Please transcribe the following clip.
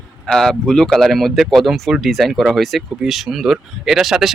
Blue কালারের মধ্যে কদম ফুল ডিজাইন করা হয়েছে, খুবই সুন্দর। এটার সাথে।